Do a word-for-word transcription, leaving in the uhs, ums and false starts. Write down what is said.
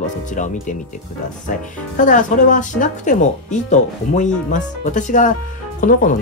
ばそちらを見てみてください。ただ、それはしなくてもいいと思います。私がこの子のね、